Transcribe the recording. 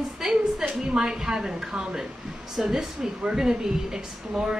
Things that we might have in common. So this week we're going to be exploring.